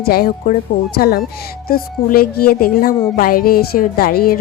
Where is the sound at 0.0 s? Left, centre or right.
Left.